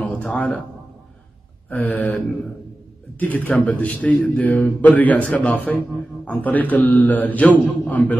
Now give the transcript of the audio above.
Wa tacaala. Tikidkaan badeshtay, berigaan iska dhaafay, can ariiq aljaw aan.